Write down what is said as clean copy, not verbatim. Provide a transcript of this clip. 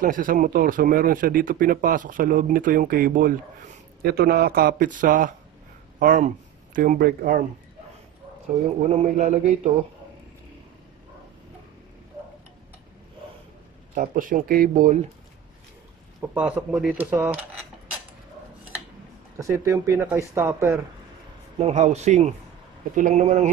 Lang siya sa motor. So meron siya dito pinapasok sa loob nito yung cable. Ito nakakapit sa arm. Ito yung brake arm. So yung unang may ilalagay ito. Tapos yung cable, papasok mo dito sa, kasi ito yung pinaka-stopper ng housing. Ito lang naman ang